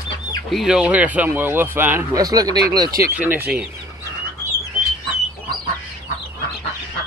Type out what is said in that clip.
He's over here somewhere. We'll find him. Let's look at these little chicks in this end.